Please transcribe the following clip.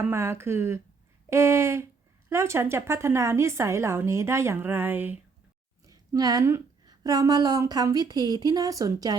มาคือ เอ แล้วฉันจะพัฒนานิสัยเหล่านี้ได้อย่างไร งั้นเรามาลองทำวิธีที่น่าสนใจ